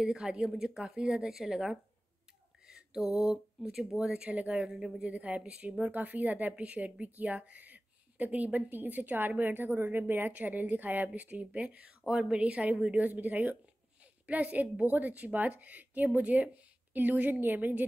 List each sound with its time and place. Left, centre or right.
0.0 s speech: centre
4.1 s a woman's voice: right
4.6 s speech: centre
5.1 s a woman's voice: right
12.1 s a woman's voice: centre; by 17.8 s right